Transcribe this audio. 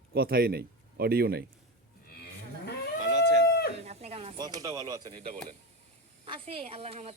কথাই নেই, অডিও নেই। ভালো আছেন? আপনি কেমন আছেন? কতটা ভালো আছেন এটা বলেন। আছি আল্লাহর রহমতে।